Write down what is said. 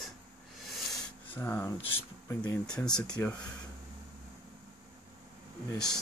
So just bring the intensity of this